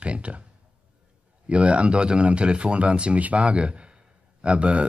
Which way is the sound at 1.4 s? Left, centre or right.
Right.